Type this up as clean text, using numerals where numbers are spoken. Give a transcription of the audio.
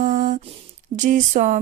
जी.